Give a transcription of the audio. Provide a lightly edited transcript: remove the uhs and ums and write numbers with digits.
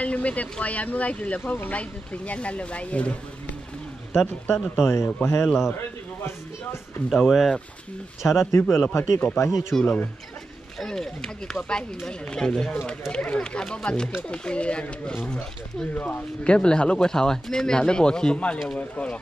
လူမေတဲ့ကွာရမျိုးကယူလဖောမမိုက်စညာလာလပါရဲ့ တတ်တတော်ကွာဟဲလာအဝဲချာရတူပလဖကီကိုပါဟီချူလာ ဖကီကိုပါဟီလော အဘောဘကကိုကို ကဲပလေဟာလုကွဲထားဝဲနာလေကိုခီ။